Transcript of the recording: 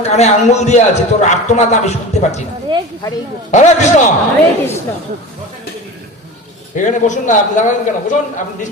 কানে আঙুল দিয়ে আছে, তোর আর্তনাদ আমি শুনতে পাচ্ছি না। হরে কৃষ্ণ। হরে কৃষ্ণ। এখানে বসুন না, আপনি দাঁড়ালেন কেন? বসুন আপনি।